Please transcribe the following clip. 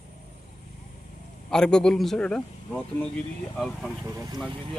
আরেকবার বলুন স্যার এটা। রত্নগিরি আলফানসো, রত্নাগিরি।